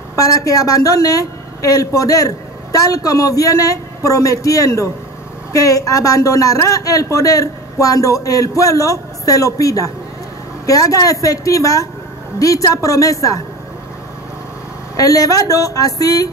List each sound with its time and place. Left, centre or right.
0.1 s a woman's voice: left
15.0 s a woman's voice: left